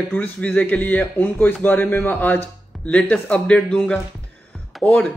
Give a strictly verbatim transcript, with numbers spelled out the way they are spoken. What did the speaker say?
Tourist वीज़े के लिए, उनको इस बारे में मैं आज लेटेस्ट अपडेट दूंगा। और।